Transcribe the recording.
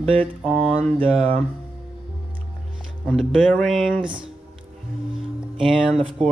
Bit on the bearings, and of course.